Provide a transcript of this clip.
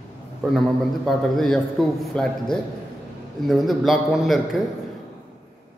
இப்போ நம்ம வந்து பார்க்குறது F2 flat. இது இந்த வந்து பிளாக் 1ல் இருக்குது.